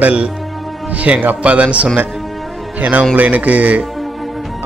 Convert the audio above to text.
எங்கள் அப்பா தான் சொன்னேன். ஏன்னா உங்களை எனக்கு.